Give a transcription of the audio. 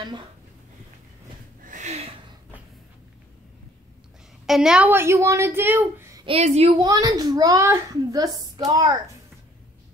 And now what you want to do is you want to draw the scarf.